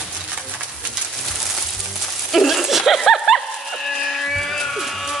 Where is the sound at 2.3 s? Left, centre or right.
Centre.